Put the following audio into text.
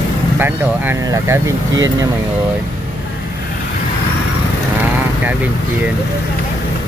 Bán đồ ăn là cá viên chiên nha mọi người. Đó, cá viên chiên.